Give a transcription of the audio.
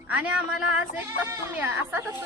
आणि आम्हाला आज एक तत्तू असा तत्तू.